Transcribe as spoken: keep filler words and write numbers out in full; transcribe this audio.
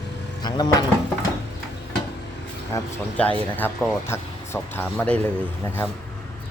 ถังน้ำมัน ครับสนใจนะครับก็ทักสอบถามมาได้เลยนะครับ